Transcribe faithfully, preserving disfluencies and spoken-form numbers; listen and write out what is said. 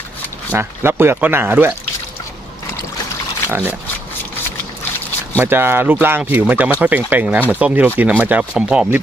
นะแล้วเปลือกก็หนาด้วย อ่าเนี่ย มันจะรูปร่างผิวมันจะไม่ค่อยเป่งๆนะเหมือนส้มที่เรากินอะมันจะผอมๆ